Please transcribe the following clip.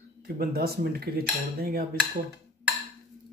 तकरीबन 10 मिनट के लिए छोड़ देंगे आप इसको।